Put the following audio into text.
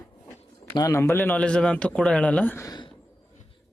ನಾನು ನಂಬಲ್ಲಿ ನಾಲೆಜ್ ಅದ ಅಂತೂ ಕೂಡ ಹೇಳಲ್ಲ.